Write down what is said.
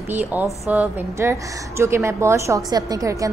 Of winter, जो कि मैं बहुत शौक़ से अपने घर के।